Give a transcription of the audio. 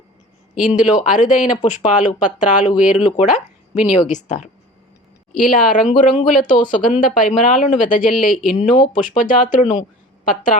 ఇందులో అరుదైన పుష్పాలు, పత్రాలు, వేరులు కూడా వినియోగిస్తారు. ఇలా రంగురంగులతో సుగంధ పరిమళాలను వెదజల్లే ఎన్నో పుష్పజాతులను, పత్రాలను.